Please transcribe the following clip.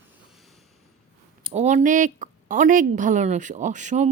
অনেক অনেক ভালো।